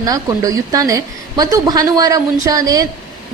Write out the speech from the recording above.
ಕೊಂಡೊಯ್ಯುತ್ತಾನೆ ಮತ್ತು ಭಾನುವಾರ ಮುಂಜಾನೆ.